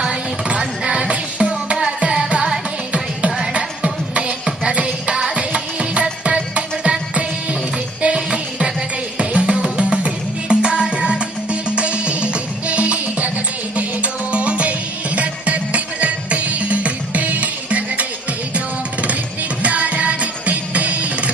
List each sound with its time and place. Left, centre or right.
0.0 s music: right
1.4 s music: centre; by 18.0 s right
19.0 s music: right